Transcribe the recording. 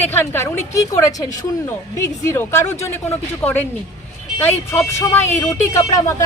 এখানকার উনি কি করেছেন? শূন্য, বিগ জিরো, কারোর জন্য কোনো কিছু করেননি। তাই সবসময় এই রুটি কাপড়া মাকান।